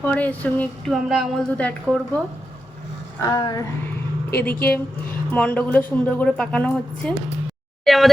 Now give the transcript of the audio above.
পরে এর সঙ্গে একটু আমরা আমল দুধ অ্যাড করব। আর এদিকে মণ্ডগুলো সুন্দর করে পাকানো হচ্ছে। আমাদের।